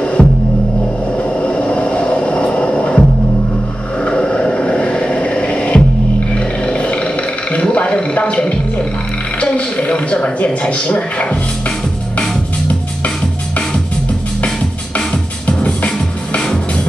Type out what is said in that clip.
李慕白的武当玄牝剑法，真是得用这把剑才行啊！